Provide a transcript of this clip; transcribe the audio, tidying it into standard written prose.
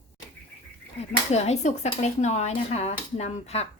ผัดมะเขือให้สุกสักเล็กน้อยนะคะนำผัก